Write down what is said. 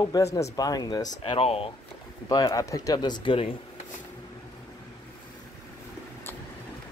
Business buying this at all, but I picked up this goodie.